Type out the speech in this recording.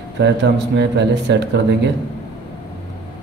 पहले तो हम इसमें पहले सेट कर देंगे।